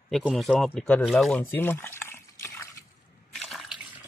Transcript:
Ya comenzamos a aplicar el agua encima.